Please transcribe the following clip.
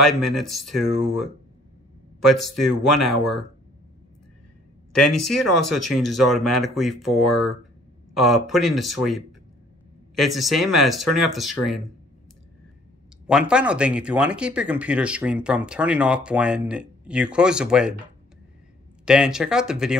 5 minutes to, let's do 1 hour. Then you see it also changes automatically for putting to sleep. It's the same as turning off the screen. One final thing, if you want to keep your computer screen from turning off when you close the lid, then check out the video.